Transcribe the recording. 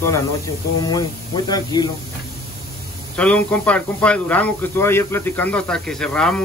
Toda la noche, estuvo muy, muy tranquilo. Saludo a un compa, el compa de Durango, que estuvo ayer platicando hasta que cerramos.